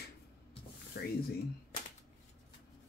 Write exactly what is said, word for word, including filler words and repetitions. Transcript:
Crazy.